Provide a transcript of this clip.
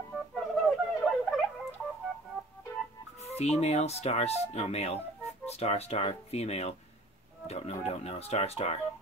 Female star, no, male, star, star, female, don't know, don't know, star, star.